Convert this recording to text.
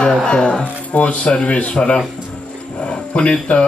ఓ సర్వేశ్వర, పునీత.